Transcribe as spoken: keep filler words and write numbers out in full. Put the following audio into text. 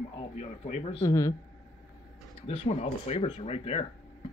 All the other flavors. Mm-hmm. This one, all the flavors are right there.